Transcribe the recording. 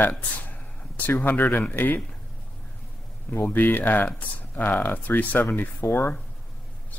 At 208 will be at 374.